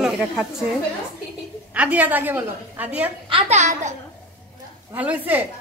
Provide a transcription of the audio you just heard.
এটা খাচ্ছে। আদিয়াত আগে বলো। আদিয়াত আদা আদা ভালো হয়েছে?